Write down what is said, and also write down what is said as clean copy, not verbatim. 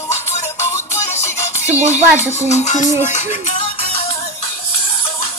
Să mă vadă cum filmez.